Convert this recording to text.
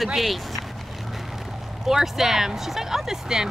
The gate. Or Sam. She's like, I'll just stand.